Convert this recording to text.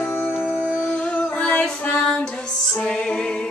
I found a savior.